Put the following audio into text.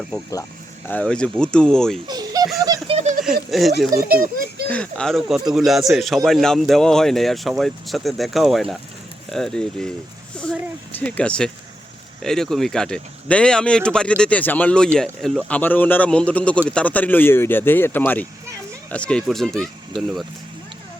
পোকলা, আর ওই যে ভূতু, ওই এই যে ভূতু, আরো কতগুলো আছে, সবাই নাম দেওয়া হয় না আর সবাই সাথে দেখাও হয় না। আরে রে, ঠিক আছে, এইরকমই কাটে। দেহে আমি একটু পাঠিয়ে দিতে আছি, আমার লইয়া আমার ওনারা মন্দ টন্দ করবে, তাড়াতাড়ি লইয়া ওইটা দেহে একটা মারি। আজকে এই পর্যন্তই, ধন্যবাদ।